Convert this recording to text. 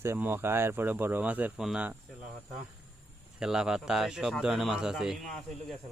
মখা, এরপরে বড় মাছের পোনা, চেলা পাতা, সব ধরনের মাছ আছে।